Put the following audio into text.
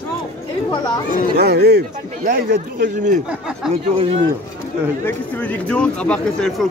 Et voilà. Là, il a tout résumé. Il a tout résumé. Mais qu'est-ce que tu veux dire d'autre, à part que c'est le.